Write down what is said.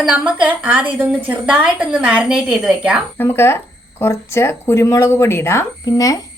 നമുക്ക് ആദ്യം ഇതൊന്ന് ചെറുതായിട്ടൊന്ന് മാരിനേറ്റ് ചെയ്ത് വെക്കാം. നമുക്ക് കുറച്ച് കുരുമുളക് പൊടി ഇടാം. പിന്നെ